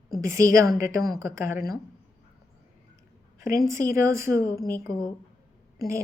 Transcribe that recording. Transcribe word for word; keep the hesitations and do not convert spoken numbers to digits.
బిజీగా ఉండటం ఒక కారణం. ఫ్రెండ్స్, ఈరోజు మీకు నేను.